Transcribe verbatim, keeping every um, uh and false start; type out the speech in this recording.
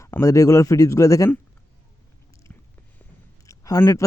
আমাদের regular free টিপসগুলো দেখেন, হান্ড্রেড।